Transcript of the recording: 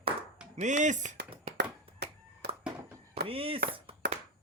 Miss. Miss.